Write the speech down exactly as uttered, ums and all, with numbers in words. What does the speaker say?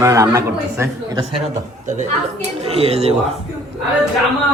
রান্না করতেছে, এটা ছেড়ে দাও তাহলে ইয়ে দেবো।